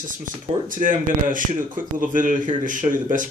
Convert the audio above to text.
System Support. Today I'm going to shoot a quick little video here to show you the best